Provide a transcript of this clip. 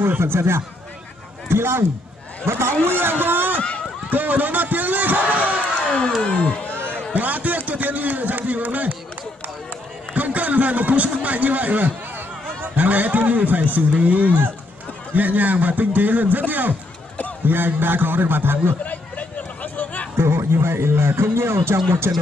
Phần sân nhà. Phi Long mất bóng nguy hiểm quá. Cơ hội đối mặt Tiến Huy không vào. Quá tiếc cho Tiến Huy trong tình huống này. Không cần phải một cú sút mạnh như vậy rồi. Đáng lẽ Tiến Huy phải xử lý nhẹ nhàng và tinh tế hơn rất nhiều thì anh đã có được bàn thắng rồi. Cơ hội như vậy là không nhiều trong một trận đấu.